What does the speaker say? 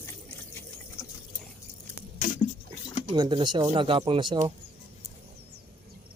Ganda na siya oh, nagapang na siya oh.